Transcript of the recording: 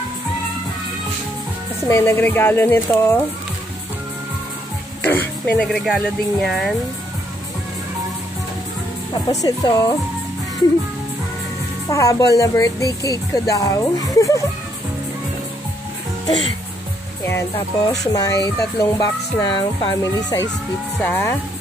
Tapos may nagregalo nito. May nagregalo din yan. Tapos ito, pahabol na birthday cake ko daw. Yan. Tapos may tatlong box ng family size pizza.